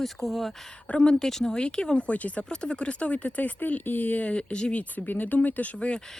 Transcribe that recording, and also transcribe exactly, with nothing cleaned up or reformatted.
Романтичного, який вам хочеться. Просто використовуйте цей стиль і живіть собі. Не думайте, що ви.